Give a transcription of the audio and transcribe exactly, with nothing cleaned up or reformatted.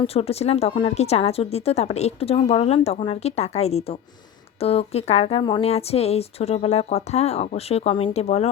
ছোটো ছিলাম তখন আর কি চানাচুর দিত, তারপরে একটু যখন বড় হলাম তখন আর কি টাকাই দিত। তো কি কার কার মনে আছে এই ছোটোবেলার কথা অবশ্যই কমেন্টে বলো।